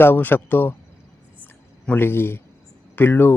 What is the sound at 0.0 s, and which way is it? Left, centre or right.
Speech, left.